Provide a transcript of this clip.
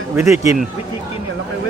วิธีกิน วิธีกินเนี่ยเราไป